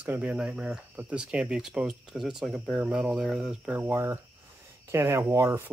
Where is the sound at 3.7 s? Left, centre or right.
Right.